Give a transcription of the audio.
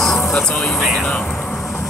That's all you need to know.